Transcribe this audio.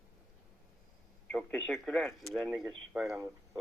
Çok teşekkürler. Sizlerin de geçmiş bayramınız kutlu.